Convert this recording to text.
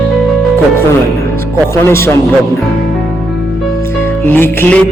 কখনোই না, কখনোই সম্ভব না। লিখলে।